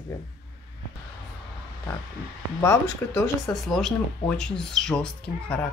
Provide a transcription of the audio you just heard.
Так, бабушка тоже со сложным, очень жестким характером.